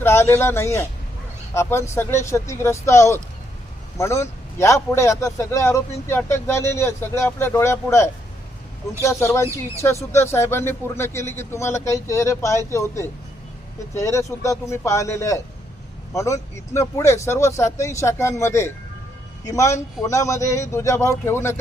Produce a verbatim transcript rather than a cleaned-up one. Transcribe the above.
राहिलेला नाही आहे. आपण सगळे क्षतिग्रस्त आहोत. म्हणून यापुढे आता सगळ्या आरोपींची अटक झालेली आहे, सगळे आपल्या डोळ्यापुढे आहे. तुमच्या सर्वांची इच्छा सुद्धा साहेबांनी पूर्ण केली की तुम्हाला काही चेहरे पाहायचे होते, ते चेहरे सुद्धा तुम्ही पाहिलेले आहे. म्हणून इथनं पुढे सर्व सातही शाखांमध्ये किमान कोणामध्येही दुजाभाव ठेवू नका.